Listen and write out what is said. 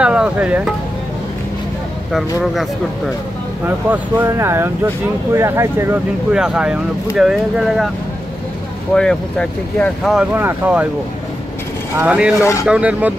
তারপরও কাজ করতে হয়, মানে কষ্ট করে না। যতদিন কুইরা খাইছে ততদিন কুইরা খায়, মানে পূজা হয়ে গেলে পরে কোথায় কি আর খাওয়াইবো না খাওয়াইবো। মানে লকডাউনের মধ্যে।